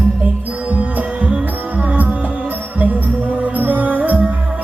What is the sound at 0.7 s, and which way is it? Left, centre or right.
Music, right.